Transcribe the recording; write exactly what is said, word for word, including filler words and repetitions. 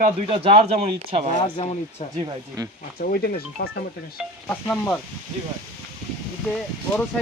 দুইটা যার যেমন ইচ্ছা ভাই। যার যেমন ইচ্ছা। জি ভাই, জি। আচ্ছা, ওইটা নেছেন, পাঁচ নাম্বারটা নেছেন। পাঁচ নাম্বার। জি ভাই। এতে বড়।